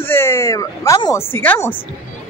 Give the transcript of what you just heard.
Vamos, sigamos.